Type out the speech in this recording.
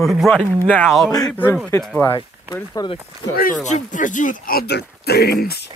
Right now, it's in pitch black. Brandon's part of the storyline. Brandon's too busy with other things.